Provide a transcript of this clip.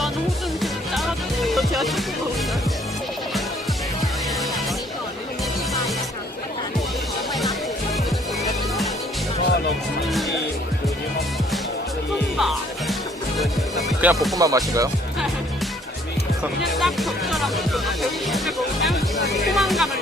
호주 음식은 짜가지고 제가 조금 먹었어요. 볶음밥. 그냥 볶음밥 맛인가요? 그냥 딱 적절한 볶음밥. 배고플 때 먹으면 포만감을.